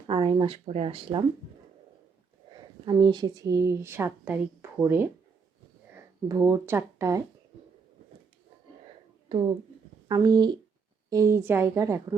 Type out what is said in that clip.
2.5 মাস পরে আসলাম। আমি এসেছি 7 তারিখ ভোরে, ভোর 4টায়। তো আমি এই জায়গার এখনও।